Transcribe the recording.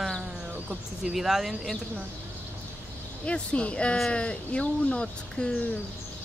Competitividade entre nós. É assim, eu noto que